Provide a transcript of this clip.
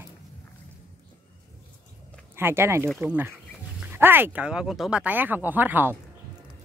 Hai trái này được luôn nè. Ê trời ơi, con tưởng ba té không còn hết hồn.